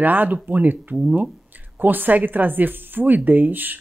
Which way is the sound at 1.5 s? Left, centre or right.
Right.